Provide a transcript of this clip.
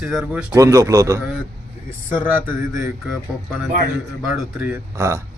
जर गोष्टी कोण झोपलं होतं? सर राहतात तिथे एक पप्पा आणि ते भाडोत्री आहेत. हां.